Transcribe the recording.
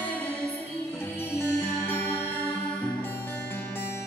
Eres mi guía.